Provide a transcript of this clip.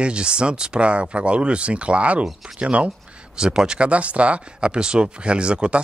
De Santos para Guarulhos? Sim, claro, por que não? Você pode cadastrar, a pessoa realiza a cotação.